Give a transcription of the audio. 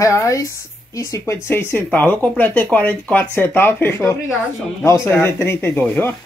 R$ 1,56. Eu completei 44 centavos, fechou. Muito obrigado, senhor. 932, viu?